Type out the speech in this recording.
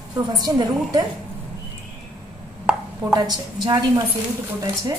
So first இந்த route போட்டாச்சு, ஜாதி மாசி ரூட்டு போட்டாச்சு.